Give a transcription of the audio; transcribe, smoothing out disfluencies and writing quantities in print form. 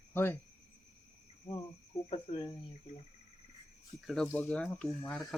होय. हो, खूपच वेळ नाही आहे तुला. इकडं बघ हं, तू मार खा.